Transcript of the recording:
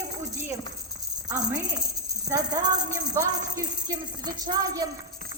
У дім. А ми за давнім батьківським звичаєм.